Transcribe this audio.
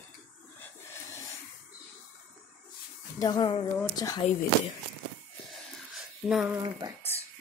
দেখো আমরা যাবো হচ্ছে হাইওয়েতে। না, ব্যাক্স।